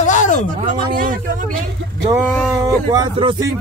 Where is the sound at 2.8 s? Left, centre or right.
Centre.